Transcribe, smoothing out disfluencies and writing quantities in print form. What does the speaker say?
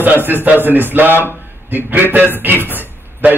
And sisters in Islam, the greatest gift that